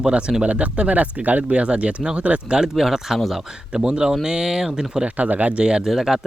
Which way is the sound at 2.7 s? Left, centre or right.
Centre.